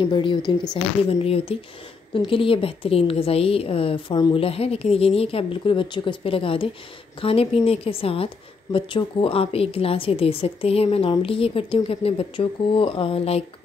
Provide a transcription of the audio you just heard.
बढ़ रही होती, उनकी सेहत नहीं बन रही होती, तो उनके लिए बेहतरीन ग़िज़ाई फार्मूला है। लेकिन ये नहीं है कि आप बिल्कुल बच्चों को इस पर लगा दें। खाने पीने के साथ बच्चों को आप एक गिलास ये दे सकते हैं। मैं नॉर्मली ये करती हूँ कि अपने बच्चों को लाइक।